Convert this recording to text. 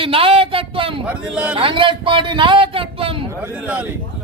నాయకత్వం, కాంగ్రెస్ పార్టీ నాయకత్వం.